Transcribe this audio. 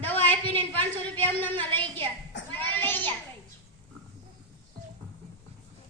દવા આપીને 500 રૂપિયા અમને લઈ ગયા. લઈ ગયા.